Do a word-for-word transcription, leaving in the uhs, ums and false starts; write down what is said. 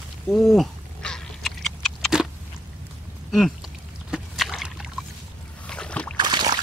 Uh. Hmm.